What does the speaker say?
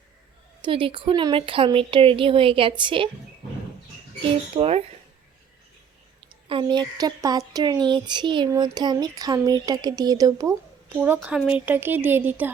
তো দেখুন, আমার খামিরটা রেডি হয়ে গেছে। এরপর আমি একটা পাত্র নিয়েছি, এর মধ্যে আমি খামিরটাকে দিয়ে দেবো। পুরো খামিরটাকে দিয়ে দিতে।